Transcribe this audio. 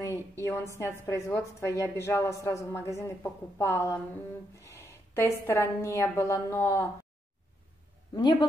И он снят с производства, я бежала сразу в магазин и покупала. Тестера не было, но мне было.